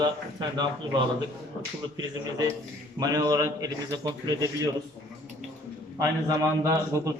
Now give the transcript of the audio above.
Bir tane de ampul bağladık. Akıllı prizimizi manuel olarak elimizle kontrol edebiliyoruz. Aynı zamanda Google